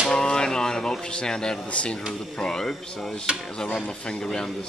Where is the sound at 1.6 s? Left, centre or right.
Left.